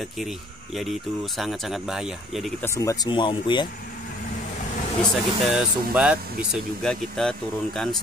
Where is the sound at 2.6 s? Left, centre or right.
Centre.